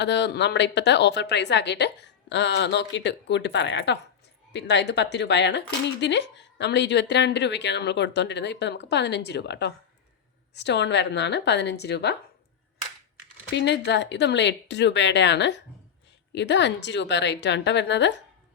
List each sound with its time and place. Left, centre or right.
0.0 s speech: left
13.5 s speech: left